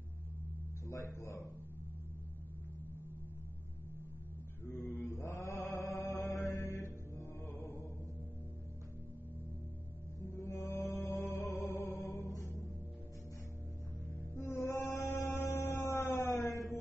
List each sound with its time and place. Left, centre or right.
0.8 s speech: left
4.6 s mantra: left
7.4 s music: left
10.2 s mantra: left
14.1 s music: left
16.3 s mantra: left